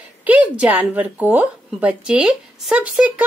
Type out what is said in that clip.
किस जानवर को बच्चे सबसे कम